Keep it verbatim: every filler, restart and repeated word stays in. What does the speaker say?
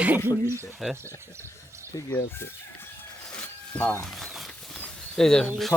হ্যাঁ। ঠিকই আছে। হ্যাঁ। এই যে।